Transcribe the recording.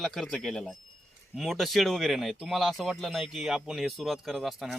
खर्च केलेला आहे, मोठं शेड वगैरे नाही. तुम्हाला असं वाटलं नाही की आपण हे सुरुवात करत असताना?